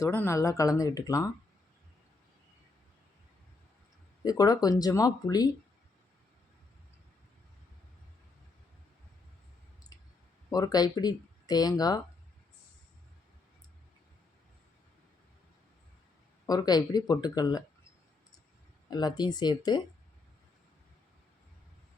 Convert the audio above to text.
இதோட நல்லா கலந்து விட்டுக்கலாம். இது கூட கொஞ்சமாக புளி, ஒரு கைப்பிடி தேங்காய், ஒரு கைப்பிடி பொட்டுக்கடலை எல்லாத்தையும் சேர்த்து.